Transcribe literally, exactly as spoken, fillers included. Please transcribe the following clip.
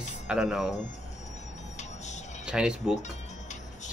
I don't know, Chinese book.